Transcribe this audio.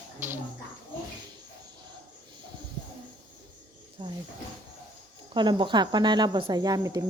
ใช่ ข้อยนำบ่คักปานใด ลาวบ่ใส่ยามีแต่